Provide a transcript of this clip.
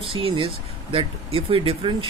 Seen is that if we differentiate